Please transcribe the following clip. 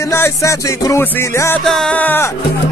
Nas sete encruzilhada.